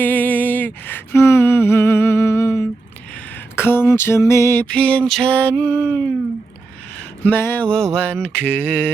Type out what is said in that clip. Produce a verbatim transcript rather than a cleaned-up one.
อืม คงจะมีเพียงฉัน แม้ว่าวันคืน